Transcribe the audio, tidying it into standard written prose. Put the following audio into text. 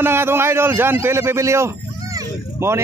Ang atong idol John Philip Ebilio. Mo ni.